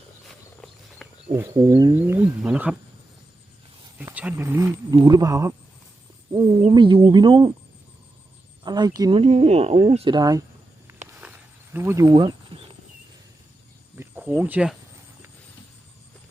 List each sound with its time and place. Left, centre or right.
1.3 s speech: centre
3.9 s speech: centre
8.6 s speech: centre
11.2 s a sound: centre
13.9 s speech: centre